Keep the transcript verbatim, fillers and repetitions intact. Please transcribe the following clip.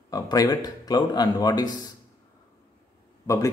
uh, private cloud and what is public.